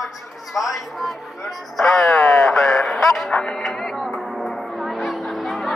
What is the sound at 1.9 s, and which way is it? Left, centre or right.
Speech, centre.